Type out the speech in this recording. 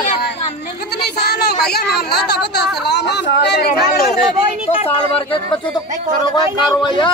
कितनी साल हो गई मामला तब तो सलाम। तो साल भर के कुछ तो करोगे कार्रवाई है।